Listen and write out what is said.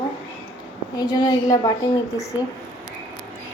এই জন্য এগুলা বাটে নিতেছি।